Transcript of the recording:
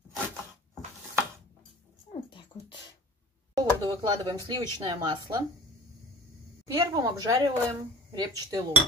Вот так вот. В сковороду выкладываем сливочное масло. Первым обжариваем репчатый лук.